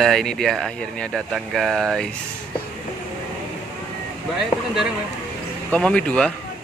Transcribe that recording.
Nah, ini dia akhirnya datang guys. Baik, pesan dereng, Mas. Kok mami dua?